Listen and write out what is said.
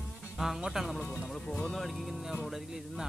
അങ്ങോട്ടാണ് നമ്മൾ പോകുന്നത്. നമ്മൾ പോകുന്ന വഴിക്ക് ഇങ്ങനെ റോഡരികിൽ ഇരുന്നാണ്.